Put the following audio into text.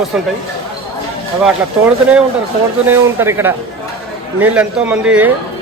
వస్తుంటాయి. అవి అట్లా తోడుతూనే ఉంటారు, తోడుతూనే ఉంటారు. ఇక్కడ నీళ్ళు ఎంతోమంది.